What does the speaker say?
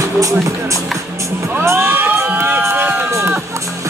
Є, Тюпник витягнув.